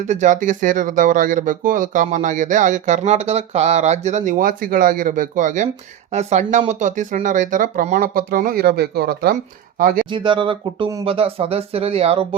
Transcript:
ಜಾತಿಗೆ ಸೇರಿದವರಾಗಿರಬೇಕು, ಅದು ಕಾಮನ್ ಆಗಿದೆ. ಹಾಗೆ ಕರ್ನಾಟಕದ ರಾಜ್ಯದ ನಿವಾಸಿಗಳಾಗಿರಬೇಕು. ಹಾಗೆ ಸಣ್ಣ ಮತ್ತು ಅತಿ ಸಣ್ಣ ರೈತರ ಪ್ರಮಾಣ ಪತ್ರನೂ ಇರಬೇಕು ಅವ್ರ ಹತ್ರ. ಹಾಗೆ ಅರ್ಜಿದಾರರ ಕುಟುಂಬದ ಸದಸ್ಯರಲ್ಲಿ ಯಾರೊಬ್ಬ.